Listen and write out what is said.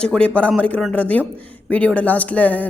கொடியை பராமரிக்கிறோன்றதையும் வீடியோட லாஸ்ட்டில்.